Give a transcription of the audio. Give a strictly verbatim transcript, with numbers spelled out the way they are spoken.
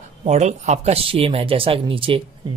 Model आपका same है जैसा नीचे।